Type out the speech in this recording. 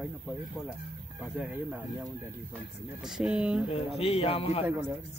Sí. Sí, ya vamos a...